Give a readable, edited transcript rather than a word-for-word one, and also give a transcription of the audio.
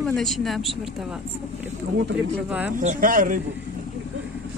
Мы начинаем швартоваться. Приплываем уже. Рыбу.